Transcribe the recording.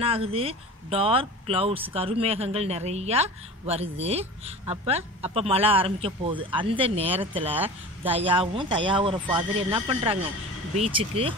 ஆகுது? Dark clouds, கருமேகங்கள் நிறையா வருது. அப்போ மழை ஆரம்பிக்க போகுது. அந்த நேரத்தில் தயாவும் தயாவோட ஃபாதர் என்ன பண்ணுறாங்க? பீச்சுக்கு.